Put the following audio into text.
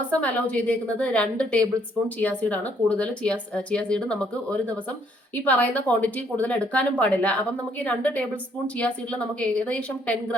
ദിവസം അലോ ചെയ്തേക്കുന്നത് 2 table spoon chia seed ആണ്. കൂടുതൽ ചിയാ സീഡ് നമുക്ക് ഒരു ദിവസം ഈ പറയുന്ന ക്വാണ്ടിറ്റി കൂടുതൽ എടുക്കാനും പാടില്ല. അപ്പം നമുക്ക് ഈ 2 table spoon chia സീഡിൽ നമുക്ക് ഏകദേശം 10